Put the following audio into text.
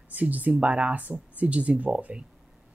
Se desembaraçam, se desenvolvem.